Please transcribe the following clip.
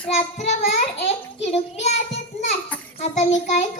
रात्रभर एक किडूक बी आत येत नाही. आता मी काय?